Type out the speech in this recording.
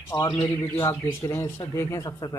और मेरी वीडियो आप देखते रहें, देखें सबसे पहले।